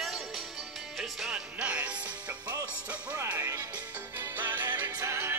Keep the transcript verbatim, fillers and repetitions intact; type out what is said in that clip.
It's not nice to boast or brag, but every time.